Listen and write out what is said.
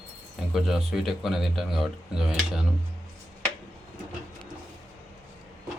నేను కొంచెం స్వీట్ ఎక్కువనే తింటాను కాబట్టి కొంచెం వేసాను.